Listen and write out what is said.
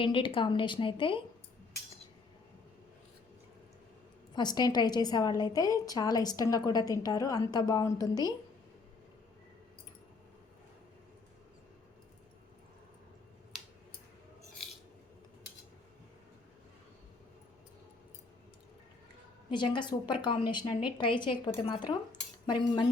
రెండింటి కాంబినేషన్ అయితే first time try చేసే వాళ్ళైతే చాలా ఇష్టంగా కూడా తింటారు, అంత బాగుంటుంది. నిజంగా సూపర్ కాంబినేషన్ అండి. ట్రై చేయకపోతే మాత్రం మరి.